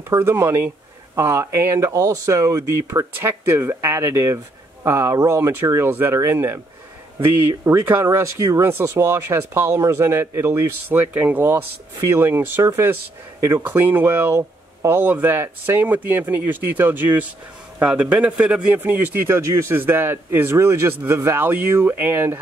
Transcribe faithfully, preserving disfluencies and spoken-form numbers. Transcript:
Per the money, uh, and also the protective additive uh, raw materials that are in them. The Recon Rescue Rinseless Wash has polymers in it. It'll leave slick and gloss feeling surface. It'll clean well, all of that. Same with the Infinite Use Detail Juice. Uh, the benefit of the Infinite Use Detail Juice is that is really just the value and